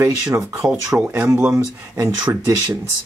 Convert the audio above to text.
Of cultural emblems and traditions.